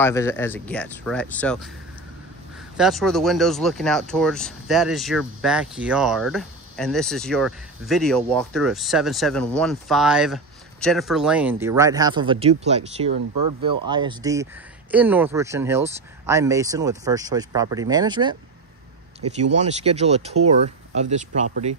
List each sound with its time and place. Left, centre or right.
0.0 s speech: centre
2.8 s speech: centre
13.3 s speech: right
13.8 s speech: centre
19.3 s speech: centre